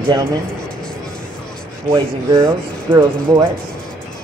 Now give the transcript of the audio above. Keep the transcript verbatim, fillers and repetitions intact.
Gentlemen, boys and girls, girls and boys.